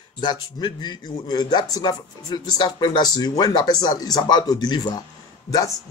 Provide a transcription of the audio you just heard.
That maybe that signal physical pregnancy, when the person is about to deliver, that.